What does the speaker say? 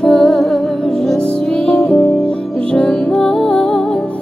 Que je suis, je m'en.